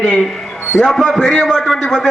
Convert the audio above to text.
ஏப்பா பெரிய மாட்டு வண்டி.